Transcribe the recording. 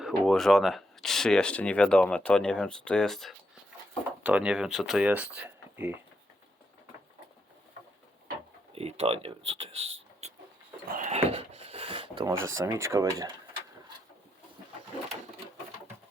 Ułożone. Trzy jeszcze nie wiadome. To nie wiem, co to jest. To nie wiem, co to jest. I to nie wiem, co to jest. To może samiczka będzie.